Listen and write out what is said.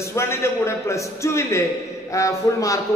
1-ന്റെ കൂടെ plus 2-ന്റെ full mark.